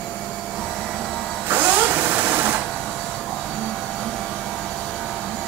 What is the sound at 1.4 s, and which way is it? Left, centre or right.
Sewing machine, right.